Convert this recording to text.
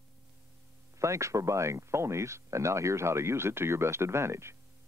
Thanks for buying Phonies, and now here's how to use it to your best advantage.